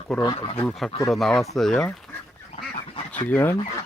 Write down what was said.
물 밖으로 나왔어요. 지금.